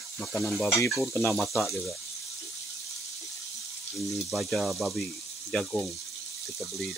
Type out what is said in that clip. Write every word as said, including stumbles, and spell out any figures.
Makanan babi pun kena masak juga. Ini baja babi, jagung kita beli.